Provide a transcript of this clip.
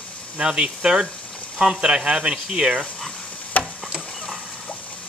Now the third pump that I have in here